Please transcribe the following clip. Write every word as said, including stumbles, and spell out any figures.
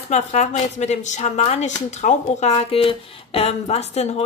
Erstmal fragen wir jetzt mit dem schamanischen Traumorakel, ähm, was denn heute